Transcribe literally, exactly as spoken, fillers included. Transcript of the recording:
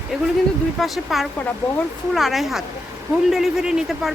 এগুলো কিন্তু দুই পাশে পার করা, বহর ফুল আড়াই হাত, হোম ডেলিভারি নিতে পারবেন।